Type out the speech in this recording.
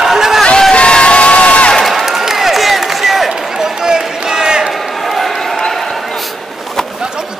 올라가! 그렇지, 그렇지. 먼저 해, 유지. 자, 점수.